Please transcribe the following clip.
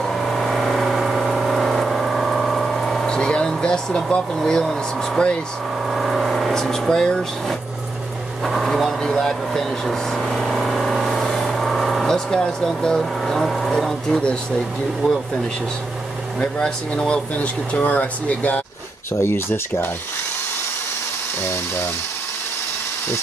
So you got to invest in a buffing wheel and some sprays, and some sprayers if you want to do lacquer finishes. Most guys don't do this. They do oil finishes. Whenever I see an oil finish guitar, I see a guy. So I use this guy, and this